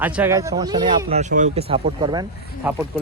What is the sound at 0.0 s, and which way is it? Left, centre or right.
Speech, centre.